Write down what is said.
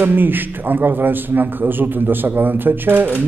Միշտ, անկախ նրանից նրանք զուտ տնտեսական են թե չէ,